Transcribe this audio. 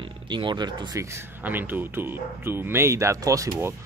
In order to fix, I mean, to make that possible.